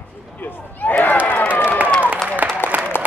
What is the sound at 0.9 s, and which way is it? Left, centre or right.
Crowd, left.